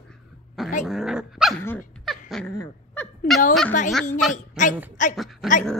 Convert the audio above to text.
Ay. No biting. Ay, ay, ay, ay.